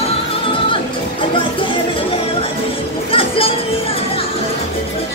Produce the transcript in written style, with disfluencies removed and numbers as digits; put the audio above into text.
Igual que me lleva.